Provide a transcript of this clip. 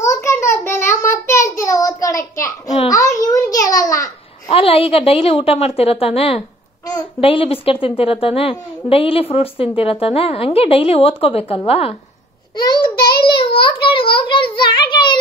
ಓದ್ಕೊಂಡು ಹೋದ್ಮೇಲೆ ಮತ್ತೆ ಹೇಳ್ತೀರ ಓದ್ಕೊಳಕ್ಕೆ, ಅವಾಗ ಇವ್ನ್ ಕೇಳಲ್ಲ. ಅಲ್ಲ, ಈಗ ಡೈಲಿ ಊಟ ಮಾಡ್ತಿರತ್ತಾನೆ, ಡೈಲಿ ಬಿಸ್ಕೆಟ್ ತಿಂತಿರತ್ತಾನೆ, ಡೈಲಿ ಫ್ರೂಟ್ಸ್ ತಿಂತಿರತ್ತಾನೆ, ಹಂಗೆ ಡೈಲಿ ಓದ್ಕೋಬೇಕಲ್ವಾ? ನಂಗೆ ಡೈಲಿ ಓದ್ಕೊಂಡು ಓದ್ಕೊಂಡು ಸಾಕಾಗಿಲ್ಲ.